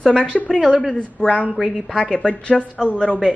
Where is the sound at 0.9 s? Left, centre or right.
Left.